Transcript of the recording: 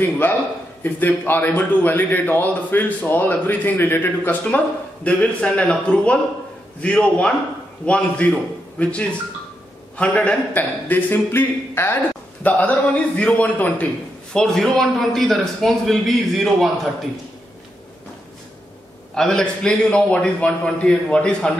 Well, if they are able to validate all the fields, all everything related to customer, they will send an approval 0110, which is 110. They simply add. The other one is 0120. For 0120, the response will be 0130. I will explain you now what is 120 and what is 100.